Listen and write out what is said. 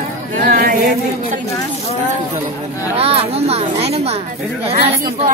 అమ్మమ్మ నాయనమ్మ.